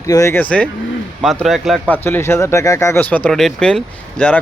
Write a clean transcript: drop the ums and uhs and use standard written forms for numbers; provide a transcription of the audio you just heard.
বিক্রি হয়ে গেছে মাত্র 1,45,000 টাকা। কাগজপত্র ডেট ফেল। যারা।